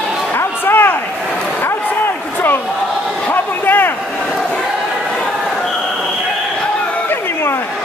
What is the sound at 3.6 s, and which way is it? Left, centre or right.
Vehicle, left.